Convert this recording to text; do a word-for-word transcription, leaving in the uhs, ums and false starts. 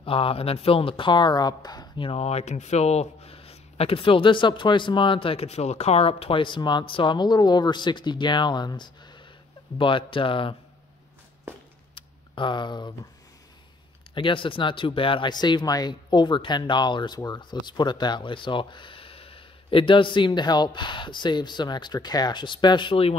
Uh, and then filling the car up, you know, I can fill, I could fill this up twice a month. I could fill the car up twice a month. So I'm a little over sixty gallons, but, uh, uh, I guess it's not too bad. I save my over ten dollars worth. Let's put it that way. So it does seem to help save some extra cash, especially when